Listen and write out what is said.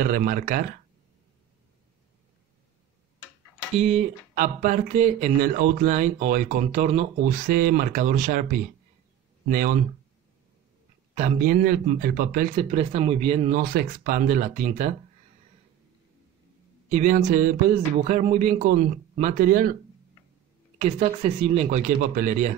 Remarcar. Y aparte en el outline o el contorno usé marcador Sharpie neón. También el papel se presta muy bien, no se expande la tinta. Y vean, se puedes dibujar muy bien con material que está accesible en cualquier papelería.